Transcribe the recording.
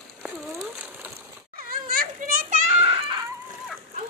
Ang kereta.